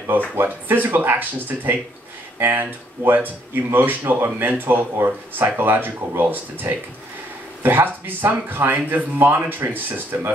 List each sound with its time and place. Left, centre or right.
0.4 s speech: right